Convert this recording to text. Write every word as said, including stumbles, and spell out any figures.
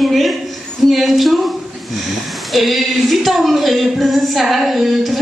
W Mielcu. Witam prezesa.